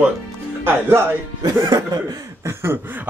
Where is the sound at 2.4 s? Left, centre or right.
Right.